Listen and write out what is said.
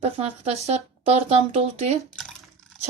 Bakın arkadaşlar, bardağım dolu değil.